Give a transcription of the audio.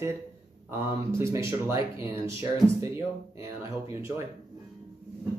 Please make sure to like and share this video, and I hope you enjoy.